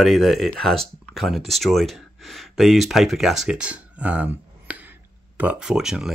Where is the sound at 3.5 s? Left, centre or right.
Right.